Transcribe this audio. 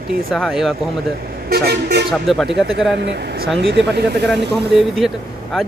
සහ ඒවා කොහොමද ශබ්ද පටිගත කරන්නේ, සංගීතය පටිගත කරන්නේ කොහොමද ඒ විදිහට.